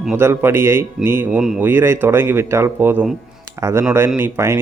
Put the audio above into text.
முதல் படியை நீ உன் உயிரை தொடங்கிவிட்டால் போதும். அதனுடன் நீ.